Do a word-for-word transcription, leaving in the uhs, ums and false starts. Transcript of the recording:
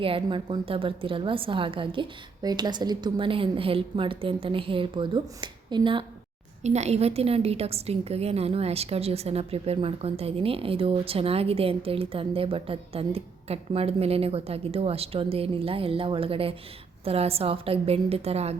Add ಮಾಡ್ಕೊತಾ ಬರ್ತೀರಲ್ವ, so ಹಾಗಾಗಿ weight ಲಾಸಲ್ಲಿ ತುಂಬಾ ಹೆಲ್ಪ್ ಮಾಡುತ್ತೆ ಅಂತಲೇ ಹೇಳ್ಬೋದು. ಇನ್ನು ಇನ್ನು ಇವತ್ತಿನ ಡಿಟಾಕ್ಸ್ ಡ್ರಿಂಕ್ಗೆ ನಾನು ಆ್ಯಶ್ ಗಾರ್ಡ್ ಜ್ಯೂಸನ್ನು ಪ್ರಿಪೇರ್ ಮಾಡ್ಕೊತಾ ಇದ್ದೀನಿ. ಇದು ಚೆನ್ನಾಗಿದೆ ಅಂತೇಳಿ ತಂದೆ, ಬಟ್ ಅದು ತಂದು ಕಟ್ ಮಾಡಿದ ಮೇಲೇ ಗೊತ್ತಾಗಿದ್ದು ಅಷ್ಟೊಂದು ಏನಿಲ್ಲ, ಎಲ್ಲ ಒಳಗಡೆ ಥರ ಸಾಫ್ಟಾಗಿ ಬೆಂಡ್ ಥರ.